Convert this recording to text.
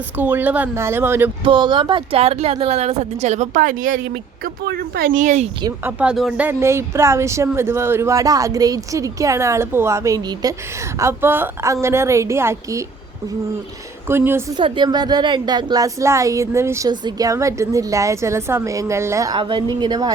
സ്കൂളിൽ വന്നാലും അവന് പോകാൻ പറ്റാറില്ല എന്നുള്ളതാണ് സത്യം. ചിലപ്പോൾ പനിയായിരിക്കും, മിക്കപ്പോഴും പനിയായിരിക്കും. അപ്പോൾ അതുകൊണ്ട് തന്നെ ഇപ്രാവശ്യം ഇത് ഒരുപാട് ആഗ്രഹിച്ചിരിക്കുകയാണ് ആൾ പോകാൻ വേണ്ടിയിട്ട്. അപ്പോൾ അങ്ങനെ റെഡിയാക്കി. കുഞ്ഞൂസ് സത്യം പറഞ്ഞാൽ രണ്ടാം ക്ലാസ്സിലായി എന്ന് വിശ്വസിക്കാൻ പറ്റുന്നില്ല. ചില സമയങ്ങളിൽ അവനിങ്ങനെ.